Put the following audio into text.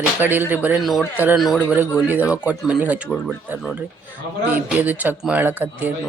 ಈ ಕಡೆ ಇಲ್ರಿ, ಬರೀ ನೋಡ್ತಾರ ನೋಡಿ, ಬರೀ ಗೋಲಿ ದವಾ ಕೊಟ್ಟು ಮನಿಗೆ ಹಚ್ಕೊಂಡ್ ಬಿಡ್ತಾರ ನೋಡ್ರಿ. BP ಅದು ಚೆಕ್ ಮಾಡಕತ್ತೀರ್.